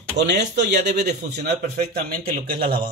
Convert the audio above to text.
Con esto ya debe de funcionar perfectamente lo que es la lavadora.